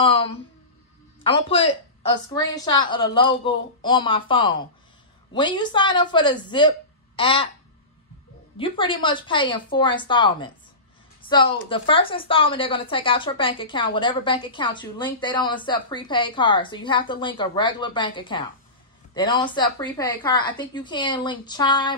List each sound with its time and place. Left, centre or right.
0.0 s a woman's voice: centre
7.2 s babbling: centre
8.5 s a woman's voice: centre